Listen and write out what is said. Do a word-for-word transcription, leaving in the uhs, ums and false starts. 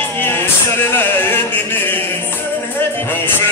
Osalela ye nini?